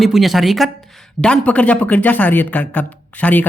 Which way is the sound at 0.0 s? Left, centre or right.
Centre.